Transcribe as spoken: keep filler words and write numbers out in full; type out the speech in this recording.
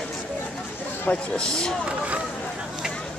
What's this?